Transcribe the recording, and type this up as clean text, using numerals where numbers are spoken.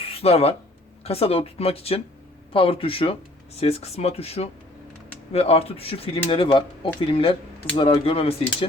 Hususlar var. Kasada tutmak için power tuşu, ses kısma tuşu ve artı tuşu filmleri var. O filmler zarar görmemesi için.